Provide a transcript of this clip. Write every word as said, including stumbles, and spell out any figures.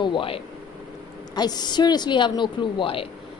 Why. I seriously have no clue why.